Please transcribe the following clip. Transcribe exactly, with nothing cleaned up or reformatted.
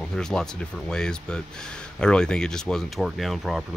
There's lots of different ways, but I really think it just wasn't torqued down properly.